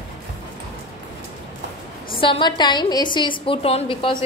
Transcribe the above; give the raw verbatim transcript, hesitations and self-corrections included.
Summertime A C is put on because